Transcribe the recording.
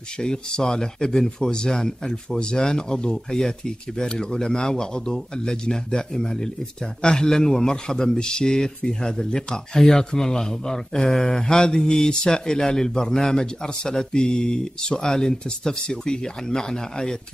الشيخ صالح ابن فوزان الفوزان، عضو هيئة كبار العلماء وعضو اللجنة دائمة للإفتاء. أهلا ومرحبا بالشيخ في هذا اللقاء. حياكم الله وبارك. هذه سائلة للبرنامج أرسلت بسؤال تستفسر فيه عن معنى آية.